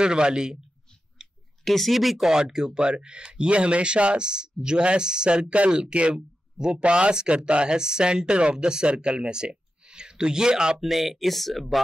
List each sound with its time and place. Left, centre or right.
0.0 s speech: right
1.6 s speech: centre
2.2 s speech: centre
10.8 s speech: centre